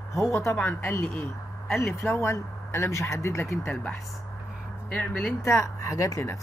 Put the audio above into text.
هو طبعا قال لي إيه؟ قال لي في الأول أنا مش هحدد لك انت البحث، اعمل انت حاجات لنفسك.